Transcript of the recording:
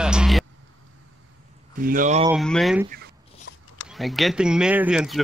No, man. I'm getting millions.